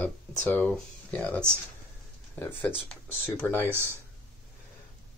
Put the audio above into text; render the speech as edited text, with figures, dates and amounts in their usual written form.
So yeah, it fits super nice.